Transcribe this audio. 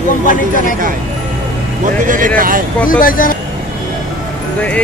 কত?